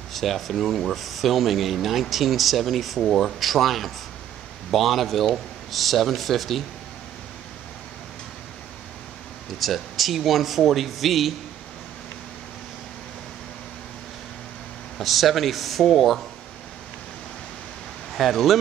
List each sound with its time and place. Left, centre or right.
0.1 s speech: centre
9.6 s speech: centre
15.0 s speech: centre
18.1 s speech: centre